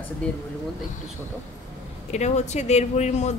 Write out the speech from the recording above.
আছে 1.5 ভরির মধ্যে, একটু ছোট। এটা হচ্ছে 1.5 ভরির মধ্যে।